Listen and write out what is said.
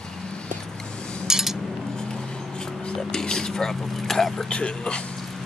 That piece is probably copper too.